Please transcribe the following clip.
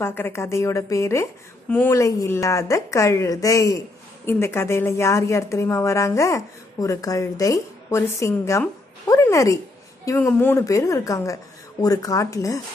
பார்க்குற கதையோட பேரு மூளை இல்லாத கழுதை. இந்த கதையில யார் யார் தெரியுமா வராங்க? ஒரு கழுதை, ஒரு சிங்கம், ஒரு நரி. இவங்க 3 பேரும் இருக்காங்க. ஒரு காட்டுல.